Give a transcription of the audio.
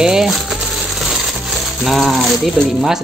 Nah, jadi beli emas.